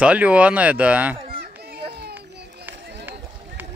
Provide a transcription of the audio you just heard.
Соленая, да.